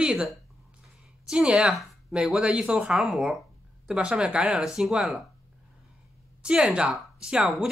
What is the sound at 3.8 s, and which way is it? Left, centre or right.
Speech, centre.